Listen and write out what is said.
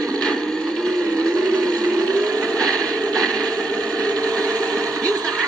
Use the